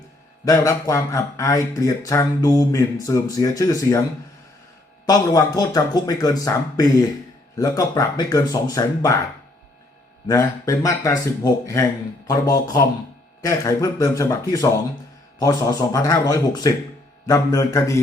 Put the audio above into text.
ได้รับความอับอายเกลียดชังดูหมิ่นเสื่อมเสียชื่อเสียง ต้องระวังโทษจำคุกไม่เกิน 3 ปี แล้วก็ปรับไม่เกิน 200,000 บาท นะเป็นมาตรา 16 แห่งพรบคอม แก้ไขเพิ่มเติมฉบับที่ 2 พศ 2560 ดำเนินคดี